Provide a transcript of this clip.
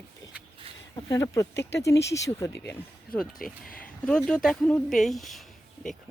আপনারা প্রত্যেকটা জিনিসই শুকো দিবেন রোদ্রে। রৌদ্র তো এখন উঠবেই। দেখুন।